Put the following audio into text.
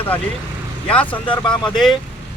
आली. या संदर्भामध्ये.